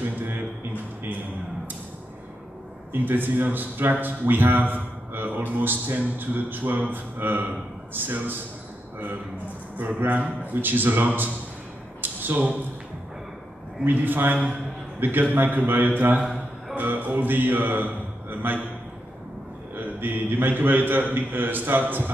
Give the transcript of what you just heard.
Intestinal tract, we have almost 10 to the 12 cells per gram, which is a lot. So we define the gut microbiota, all the microbiota start.